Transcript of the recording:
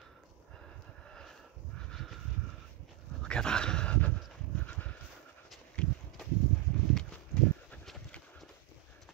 Look at that.